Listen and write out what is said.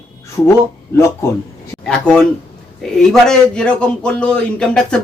শুভ লক্ষণ। এখন এইবারে যেরকম করলো ইনকাম ট্যাক্সের।